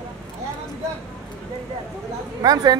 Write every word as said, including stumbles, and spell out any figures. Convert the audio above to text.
Ma'am.